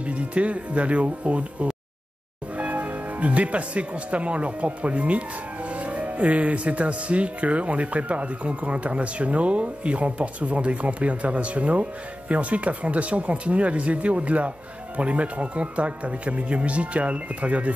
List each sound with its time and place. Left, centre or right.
0.0 s speech: right